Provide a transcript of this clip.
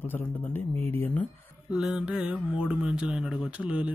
Compulsory ఉంటుందండి median. లేదంటే mode నుంచి అయినా అడగవచ్చు.